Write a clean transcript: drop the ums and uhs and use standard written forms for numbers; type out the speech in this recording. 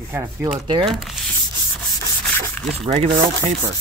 You kind of feel it there. Just regular old paper.